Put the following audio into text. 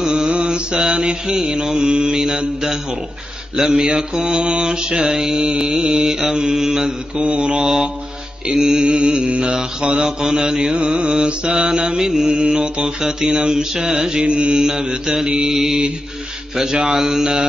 الإنسان حين من الدهر لم يكن شيئا مذكورا. إنا خلقنا الإنسان من نطفة أمشاج نبتليه فجعلناه.